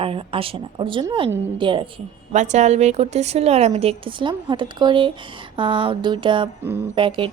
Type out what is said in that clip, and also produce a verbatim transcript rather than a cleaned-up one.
আসে না, ওর জন্য দিয়ে রাখি। বা চাল বের করতেছিল আর আমি দেখতেছিলাম, হঠাৎ করে দুইটা প্যাকেট।